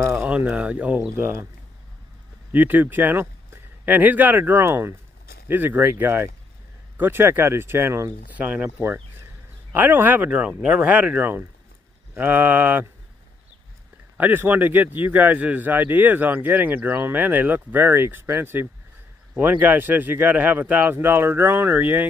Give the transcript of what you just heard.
On the old YouTube channel. And he's got a drone. He's a great guy. Go check out his channel and sign up for it. I don't have a drone. Never had a drone. I just wanted to get you guys' ideas on getting a drone. Man, they look very expensive. One guy says you got to have a $1,000 drone or you ain't